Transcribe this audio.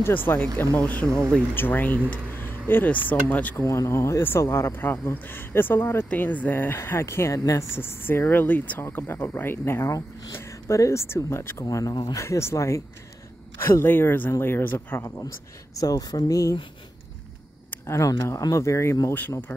Just like emotionally drained. It is so much going on. It's a lot of problems. It's a lot of things that I can't necessarily talk about right now, but it is too much going on. It's like layers and layers of problems. So for me, I don't know. I'm a very emotional person.